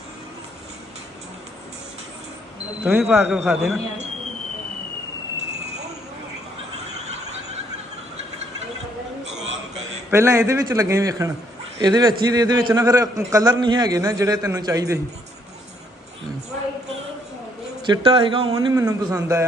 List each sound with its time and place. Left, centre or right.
2.8 s speech: centre
10.1 s a man's voice: centre
17.8 s a man's voice: centre